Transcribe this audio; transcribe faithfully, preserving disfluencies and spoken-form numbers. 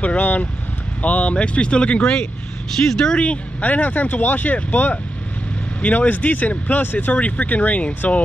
Put it on. Um, X three still looking great. She's dirty. I didn't have time to wash it, but you know, it's decent. Plus, it's already freaking raining, so.